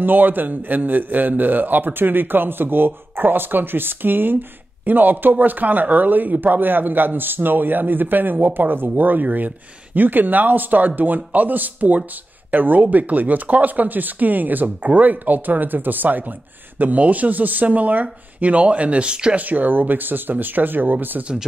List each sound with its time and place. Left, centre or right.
0.0 s a man's voice: right
19.3 s a man's voice: right